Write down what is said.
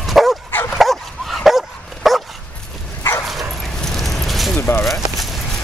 That's about right.